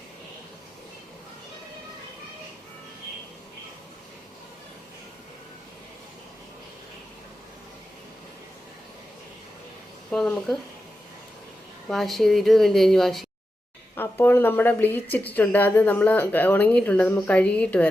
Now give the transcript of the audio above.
അപ്പോൾ നമുക്ക് വാഷ് ചെയ്ത് 20 മിനിറ്റ് കഴിഞ്ഞ് വാഷ്. അപ്പോൾ നമ്മുടെ ബ്ലീച്ച് ഇട്ടിട്ടുണ്ട്, അത് നമ്മൾ ഉണങ്ങിയിട്ടുണ്ട്, നമ്മൾ കഴുകിയിട്ട് വരാം.